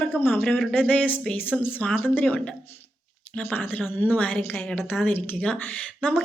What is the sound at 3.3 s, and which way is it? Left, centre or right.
Speech, left.